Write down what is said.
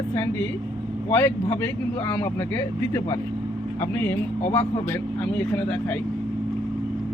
Sandy কয়েকভাবে কিন্তু আম আপনাকে দিতে পারে। আপনি অবাক হবেন, আমি এখানে দেখাই।